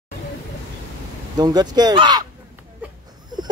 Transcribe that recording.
Don't get scared.